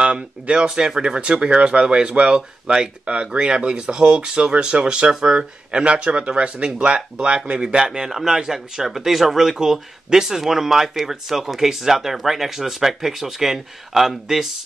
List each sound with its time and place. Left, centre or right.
0.0 s speech: right